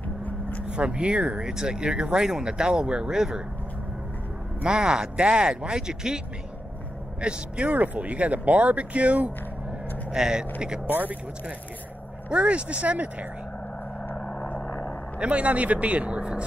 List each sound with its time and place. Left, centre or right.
0.2 s vehicle: left
0.7 s speech: right
4.6 s speech: centre
10.1 s speech: centre
12.3 s speech: right
14.1 s vehicle: centre
15.1 s speech: right